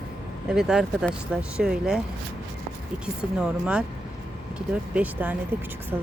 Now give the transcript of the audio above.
Evet arkadaşlar, şöyle ikisi normal. 2, 4, 5 tane de küçük.